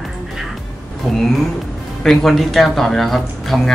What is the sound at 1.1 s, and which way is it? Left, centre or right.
Speech, centre.